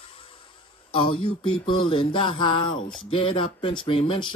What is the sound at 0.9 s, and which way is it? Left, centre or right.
Music, left.